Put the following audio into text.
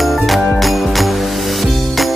(no speech)